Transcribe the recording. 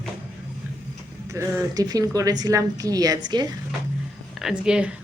Tiffin করেছিলাম কি আজকে? আজকে।